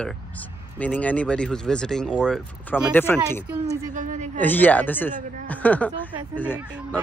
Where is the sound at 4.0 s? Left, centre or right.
Right.